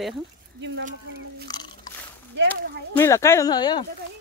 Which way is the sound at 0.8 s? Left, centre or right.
Right.